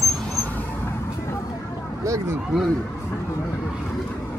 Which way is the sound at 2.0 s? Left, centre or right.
Right.